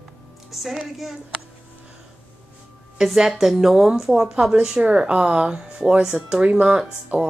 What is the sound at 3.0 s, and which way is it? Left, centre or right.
A woman's voice, centre.